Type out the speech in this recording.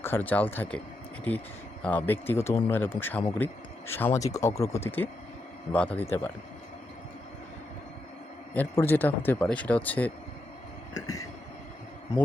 জাল থাকে, এটি ব্যক্তিগত উন্নয়ন এবং সামগ্রিক সামাজিক অগ্রগতিকে বাধা দিতে পারে। এরপর যেটা হতে পারে সেটা হচ্ছে।